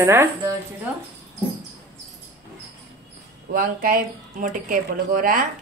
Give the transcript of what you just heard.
దోచుడు, వంకాయ మొటికాయ పులిహోర.